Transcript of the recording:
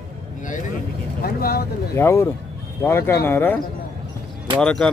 Yeah ఊరు? ద్వారకా నగరా? ద్వారకా.